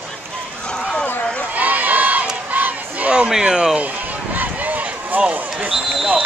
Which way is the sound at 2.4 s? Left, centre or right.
Right.